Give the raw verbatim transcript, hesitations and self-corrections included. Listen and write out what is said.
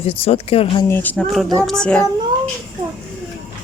Відсотки органічна продукція.